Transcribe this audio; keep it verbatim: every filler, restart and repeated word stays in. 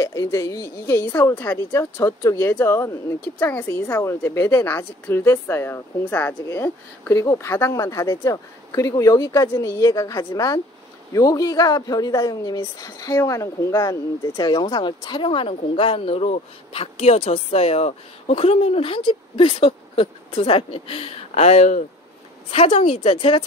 이제 이, 이게 이사올 자리죠. 저쪽 예전 킵장에서 이사올 이제 매대는 아직 덜 됐어요. 공사 아직은. 그리고 바닥만 다 됐죠. 그리고 여기까지는 이해가 가지만 여기가 별이다육님이 사, 사용하는 공간, 이제 제가 영상을 촬영하는 공간으로 바뀌어졌어요. 어, 그러면은 한 집에서 두 사람이, 아유, 사정이 있잖아요. 제가.